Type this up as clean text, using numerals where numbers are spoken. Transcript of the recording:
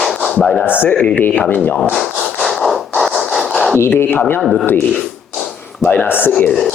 마이너스 1 대입하면 0. 2 대입하면 루트 2. 마이너스 1.